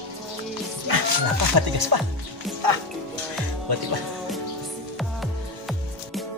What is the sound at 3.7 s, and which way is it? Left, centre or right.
Music, right.